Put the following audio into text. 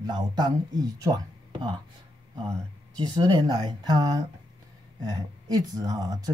老当益壮啊，几十年来他一直啊这。